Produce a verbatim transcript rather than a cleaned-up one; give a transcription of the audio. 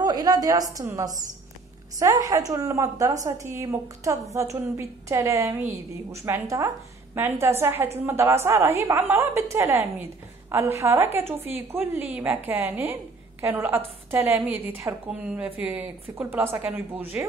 إلى دراسة النص. ساحة المدرسة مكتظة بالتلاميذ. وش معناتها؟ معناتها ساحة المدرسة راهي معمرة بالتلاميذ. الحركة في كل مكان، كانوا الأطفال التلاميذ يتحركوا من في في كل بلاصة، كانوا يبوجيو.